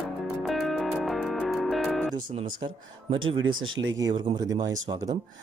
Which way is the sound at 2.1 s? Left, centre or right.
Right.